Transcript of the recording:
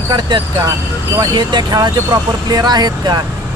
करतात का किंवा हे त्या खेळाचे प्रॉपर प्लेअर आहेत का?